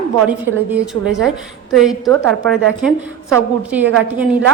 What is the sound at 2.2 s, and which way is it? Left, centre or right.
Speech, right.